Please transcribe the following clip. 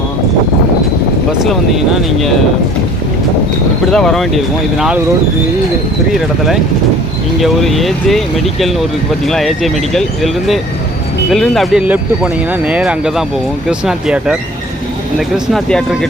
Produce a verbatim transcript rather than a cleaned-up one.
பஸ்ஸில் வந்தீங்கன்னா நீங்கள் இப்படி தான் வர வேண்டியிருக்கும். இது நாலு ரோடு பிரியுது. பிரியிற இடத்துல இங்கே ஒரு ஏஜே மெடிக்கல்னு ஒரு இருக்குது பார்த்தீங்களா? AJ medical. இதிலிருந்து இதிலிருந்து அப்படியே லெஃப்ட்டு போனீங்கன்னா நேராக அங்கே தான் போகும், கிருஷ்ணா தியேட்டர். அந்த கிருஷ்ணா தியேட்டர்.